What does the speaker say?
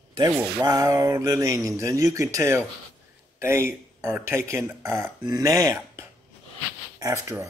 They were wild little Indians, and you can tell they are taking a nap after a